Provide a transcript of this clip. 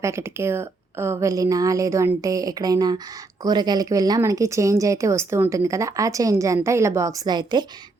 ప్యాకెట్కి వెళ్ళినా లేదు అంటే ఎక్కడైనా కూరగాయలకి వెళ్ళినా మనకి చేంజ్ అయితే వస్తూ ఉంటుంది కదా, ఆ చేంజ్ అంతా ఇలా బాక్స్లో అయితే.